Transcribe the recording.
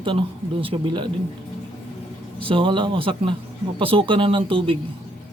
Ano, doon sa kabila din. So wala, wasak na. Mapasukan na ng tubig.